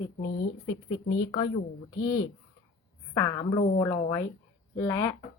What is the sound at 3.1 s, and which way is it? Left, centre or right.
Speech, centre.